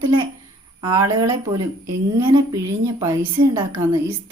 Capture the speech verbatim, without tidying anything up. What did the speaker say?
ആളുകളെ പോലും എങ്ങനെ പിഴിഞ്ഞ് പൈസ ഉണ്ടാക്കാമെന്ന് ഈ.